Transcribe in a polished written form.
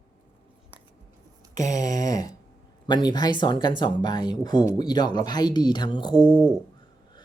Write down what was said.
แก มันมีไพ่ซ้อนกันสองใบ โอ้โห อีดอกแล้วไพ่ดีทั้งคู่